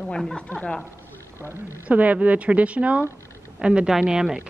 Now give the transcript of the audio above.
The one just took off. So they have the traditional and the dynamic.